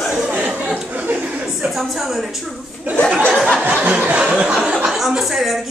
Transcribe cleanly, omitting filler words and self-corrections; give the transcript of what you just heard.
Since I'm telling the truth, I'm gonna say that again.